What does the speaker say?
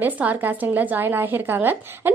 Star காஸ்டிங்ல join ஆகியிருக்காங்க. And